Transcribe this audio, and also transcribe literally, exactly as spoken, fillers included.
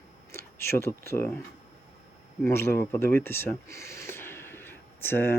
Що тут е, можливо подивитися? Це.